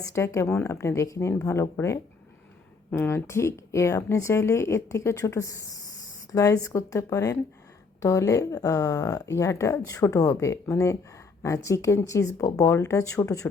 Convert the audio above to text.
সাইজটা কেমন আপনি দেখে নিন ভালো করে। ঠিক আপনি চাইলে এর থেকে ছোট স্লাইস করতে পারেন, তাহলে ইয়াটা ছোট হবে, মানে চিকেন চিজ বলটা ছোট ছোট।